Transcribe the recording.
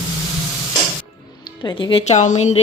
তো এদিকে চাউমিন।